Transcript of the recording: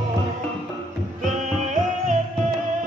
Dene.